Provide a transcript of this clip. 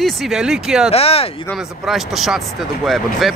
Ти си великият. Е, и да не забравиш ташаците да го еба. Две.